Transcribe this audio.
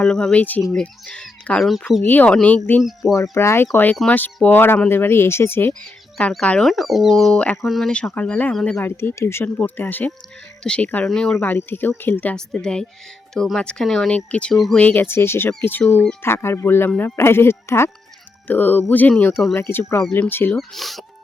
ভালোভাবেই চিনবে, কারণ ফুগি অনেক দিন পর, প্রায় কয়েক মাস পর আমাদের বাড়ি এসেছে। তার কারণ ও এখন মানে সকালবেলায় আমাদের বাড়িতেই টিউশন পড়তে আসে, তো সেই কারণে ওর বাড়ি থেকেও খেলতে আসতে দেয়। তো মাঝখানে অনেক কিছু হয়ে গেছে, সেসব কিছু থাক আর বললাম না, প্রাইভেট থাক, তো বুঝে নিও তোমরা, কিছু প্রবলেম ছিল।